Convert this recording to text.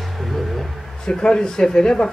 Çıkarız sefere bak.